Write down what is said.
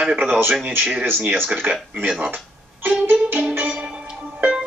Продолжение через несколько минут.